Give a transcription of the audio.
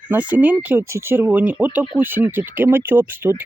Насінинки оці червоні, отакусінькі, таке мацьопство.